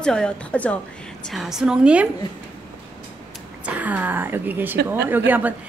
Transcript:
터져요, 터져. 자, 순옥님. 자, 여기 계시고 여기 한번.